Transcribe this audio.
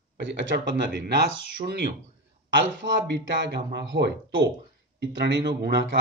પછી અચળ પદ નથી. ના શૂન્ય alpha, beta, gamma હોય તો એ ત્રણેયનો ગુણાકાર.